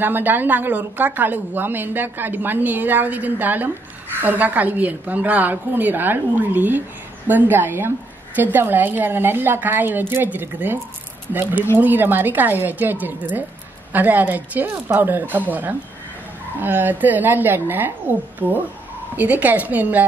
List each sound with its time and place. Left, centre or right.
0.0 s a woman's voice: right
11.8 s a woman's voice: right